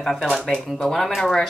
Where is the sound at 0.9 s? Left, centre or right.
Centre.